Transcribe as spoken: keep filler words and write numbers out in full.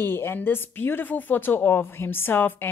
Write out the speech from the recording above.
And this beautiful photo of himself.